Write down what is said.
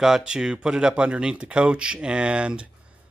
Got to put it up underneath the coach and